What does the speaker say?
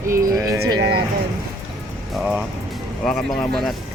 I-insert na natin. Oo. Hawakan mo nga muna.